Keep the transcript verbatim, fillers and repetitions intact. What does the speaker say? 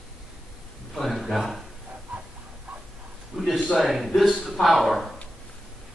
The plan of God. We just sang, this the power.